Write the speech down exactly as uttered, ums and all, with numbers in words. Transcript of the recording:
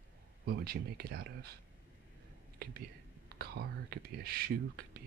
What would you make it out of? It could be a car, it could be a shoe, it could be